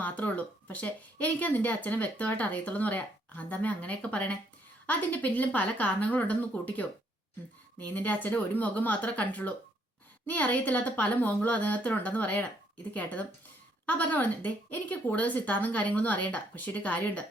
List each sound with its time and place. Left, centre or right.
0.0 s speech: centre
7.9 s speech: left